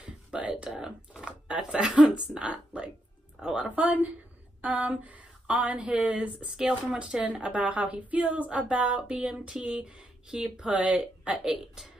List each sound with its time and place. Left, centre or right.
0.0 s whispering: right
1.2 s speech: centre
3.3 s speech: centre
3.7 s speech: right; by 10.7 s centre
10.7 s speech: right
11.4 s speech: centre